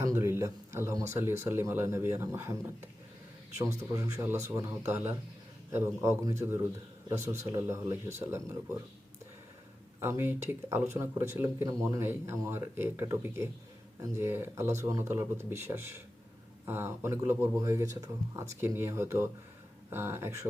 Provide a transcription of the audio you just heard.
আলহামদুলিল্লাহ, আল্লাহুম্মা সাল্লি ওয়া সাল্লিম আলা নবিয়ানা মুহাম্মদ। সমস্ত প্রশংসা আল্লাহ সুবহানাহু ওয়া তাআলার এবং অগণিত দরুদ রাসূল সাল্লাল্লাহু আলাইহি ওয়াসাল্লামের উপর। আমি ঠিক আলোচনা করেছিলাম কিনা মনে নেই আমার এই একটা টপিকে, যে আল্লাহ সুবহানাহু ওয়া তাআলার প্রতি বিশ্বাস। অনেকগুলো পর্ব হয়ে গেছে, তো আজকে নিয়ে হয়তো 100।